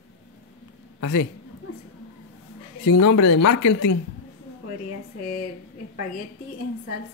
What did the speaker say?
Así. No sé. Si un nombre de marketing. Podría ser espagueti en salsa.